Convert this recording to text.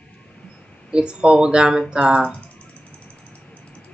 לבחור גם את.